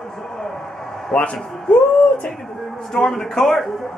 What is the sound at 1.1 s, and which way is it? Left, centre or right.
Speech, left.